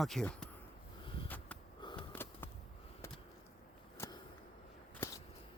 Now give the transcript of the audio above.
정확해요.